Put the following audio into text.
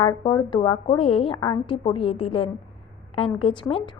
তারপর দোয়া করে আংটি পরিয়ে দিলেন। এনগেজমেন্ট।